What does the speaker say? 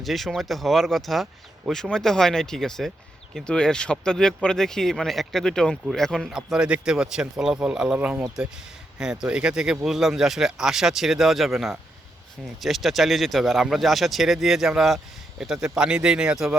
যেই সময়তে হওয়ার কথা ওই সময়তে হয় নাই, ঠিক আছে, কিন্তু এর সপ্তাহ দুয়েক পরে দেখি মানে একটা দুইটা অঙ্কুর। এখন আপনারা দেখতে পাচ্ছেন ফলাফল আল্লাহর রহমতে। হ্যাঁ, তো এখান থেকে বুঝলাম যে আসলে আশা ছেড়ে দেওয়া যাবে না, চেষ্টা চালিয়ে যেতে হবে। আর আমরা যে আশা ছেড়ে দিয়ে যে আমরা এটাতে পানি দেই নাই অথবা।